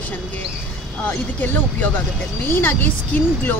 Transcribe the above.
ಇದಕ್ಕೆಲ್ಲ ಉಪಯೋಗ ಆಗುತ್ತೆ. ಮೇಯ್ನಾಗಿ ಸ್ಕಿನ್ ಗ್ಲೋ.